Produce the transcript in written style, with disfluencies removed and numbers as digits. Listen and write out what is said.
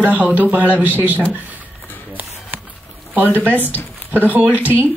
ಹೌದು, ಬಹಳ ವಿಶೇಷ. All the best for the whole team.